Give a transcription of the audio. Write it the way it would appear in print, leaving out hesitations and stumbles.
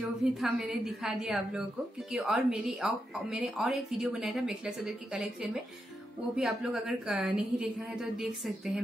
जो भी था मैंने दिखा दिया आप लोगों को, क्योंकि और मैंने और एक वीडियो बनाया था मेखला चादर की कलेक्शन में, वो भी आप लोग अगर नहीं देखा है तो देख सकते हैं।